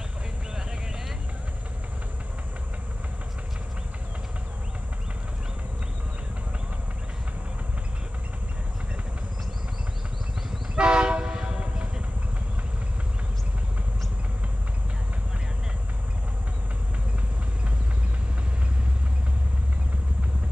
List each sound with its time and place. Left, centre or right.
10.8 s train: right